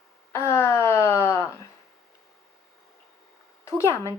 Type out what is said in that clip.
ทุกอย่างมัน